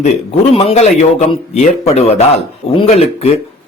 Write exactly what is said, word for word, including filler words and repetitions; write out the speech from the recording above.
குருமங்கள யோகம் ஏற்படுவதால் உங்களுக்கு.